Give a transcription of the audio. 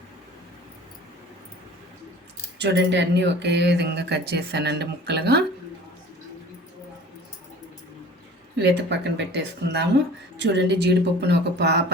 చూడండి, అన్నీ ఒకే విధంగా కట్ చేశానండి ముక్కలుగా. ఇవైతే పక్కన పెట్టేసుకుందాము. చూడండి, జీడిపప్పును ఒక